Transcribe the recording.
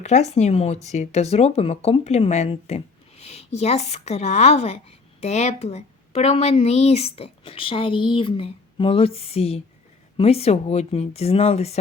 Прекрасні емоції та зробимо компліменти. Яскраве, тепле, променисте, чарівне. Молодці! Ми сьогодні дізналися.